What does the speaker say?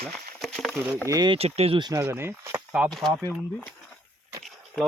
చూడు, ఏ చెట్టు చూసినా కానీ కాపు కాపే ఉంది.